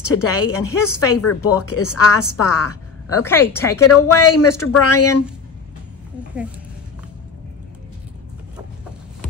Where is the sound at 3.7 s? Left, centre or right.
Left.